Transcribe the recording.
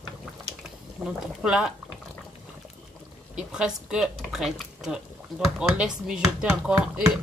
Notre plat est presque prêt. Donc on laisse mijoter encore et